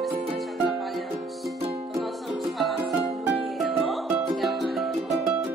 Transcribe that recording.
Que nós já trabalhamos. Então, nós vamos falar sobre o yellow, que é amarelo.